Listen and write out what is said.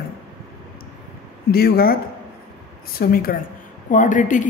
द्विघात समीकरण, क्वाड्रेटिक।